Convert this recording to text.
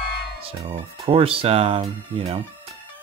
So of course, you know,